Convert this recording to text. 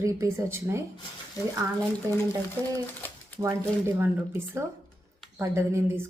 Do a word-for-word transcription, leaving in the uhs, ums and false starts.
Three piece వచ్చినాయి. ఇది online payment అయితే one twenty one rupees పడ్డది నేను తీసుకు.